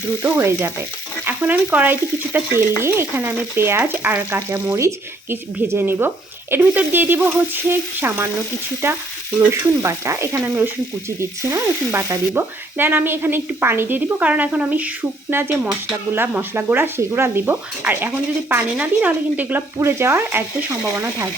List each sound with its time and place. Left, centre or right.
0.2 s stir: right
2.8 s frying: right
4.4 s speech: right
9.5 s sizzle: right
10.4 s frying: right
11.2 s sizzle: right
12.3 s speech: right
14.2 s frying: right
15.3 s speech: right
18.8 s frying: right
19.8 s speech: right